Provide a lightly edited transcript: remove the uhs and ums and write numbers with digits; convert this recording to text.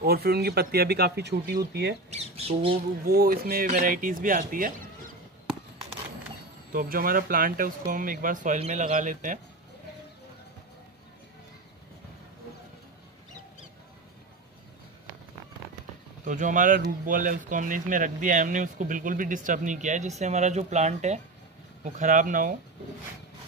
और फिर उनकी पत्तियां भी काफ़ी छोटी होती है, तो वो इसमें वैरायटीज़ भी आती है। तो अब जो हमारा प्लांट है उसको हम एक बार सॉइल में लगा लेते हैं। तो जो हमारा रूट बॉल है उसको हमने इसमें रख दिया है, हमने उसको बिल्कुल भी डिस्टर्ब नहीं किया है, जिससे हमारा जो प्लांट है वो ख़राब ना हो।